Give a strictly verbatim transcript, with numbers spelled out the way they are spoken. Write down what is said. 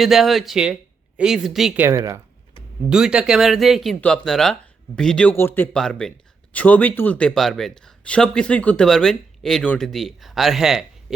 দেওয়া হয়েছে HD camera. দুইটা ক্যামেরা দিয়েই কিন্তু আপনারা ভিডিও করতে পারবেন, ছবি তুলতে পারবেন, সব কিছুই করতে পারবেন এই ড্রোনটি দিয়ে। আর হ্যাঁ।